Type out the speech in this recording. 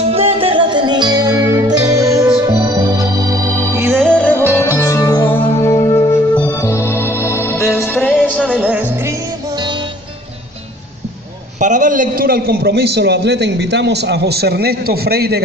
De terratenientes y de revolución, destreza de la esgrima. Para dar lectura al compromiso de los atletas, invitamos a José Ernesto Freire.